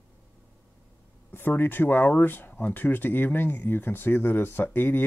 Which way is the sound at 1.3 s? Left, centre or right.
Left.